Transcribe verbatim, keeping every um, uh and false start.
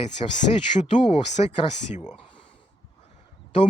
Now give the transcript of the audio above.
Все чудово, все красиво.